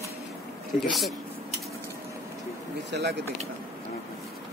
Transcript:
ठीक है सर, चला के देखना।